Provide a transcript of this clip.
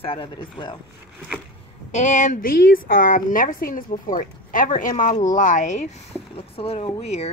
Out of it as well. And these are, I've never seen this before ever in my life. Looks a little weird.